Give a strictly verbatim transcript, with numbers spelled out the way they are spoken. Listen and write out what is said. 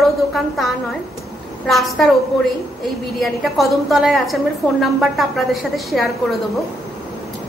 দোকান তা নয়, রাস্তার ওপরেই এই বিরিয়ানিটা কদমতলায় আছে। আমি ফোন নাম্বারটা আপনাদের সাথে শেয়ার করে দেবো।